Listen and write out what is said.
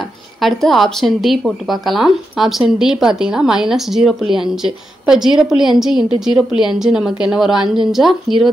அடுத்து option D போட்டு பார்க்கலாம். ஆப்ஷன் டி பார்த்தீங்கன்னா -0.5. இப்போ 0.5 இன்ட்டு 0.5 நமக்கு என்ன வரும்? 5 5 25.